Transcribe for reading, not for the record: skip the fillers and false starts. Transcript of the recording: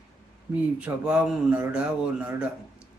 మీ స్వభావం నరుడా, ఓ నరుడా.